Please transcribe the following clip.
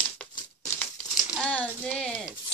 Oh, this.